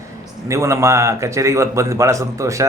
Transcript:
ನೀವು ನಮ್ಮ ಕಚೇರಿಗೆ ಇವತ್ತು ಬಂದು ಭಾಳ ಸಂತೋಷ.